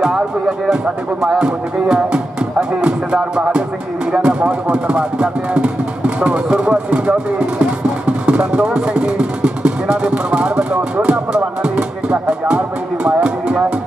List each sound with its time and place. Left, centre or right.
0.0 s speech: centre
8.7 s vehicle: centre
13.0 s a sound: right